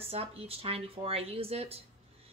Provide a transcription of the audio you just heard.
Up each time before I use it.